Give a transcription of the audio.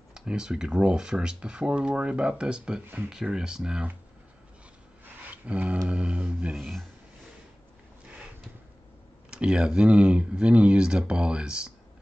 I guess we could roll first before we worry about this, but I'm curious now. Vinny. Yeah, Vinny used up all his.